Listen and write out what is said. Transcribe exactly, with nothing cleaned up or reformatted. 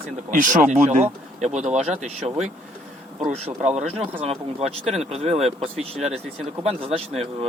Документ. І що У разі буде? чого я буду вважати, що ви порушили правила дорожнього руху, саме пункт двадцять чотири, не пред'явили посвідчення, реєстраційний документ, зазначений в